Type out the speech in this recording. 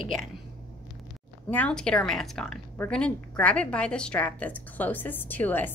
Again. Now let's get our mask on. We're going to grab it by the strap that's closest to us.